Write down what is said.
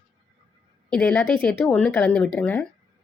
இது எல்லாத்தையும் சேர்த்து ஒன்று கலந்து விட்டுருங்க.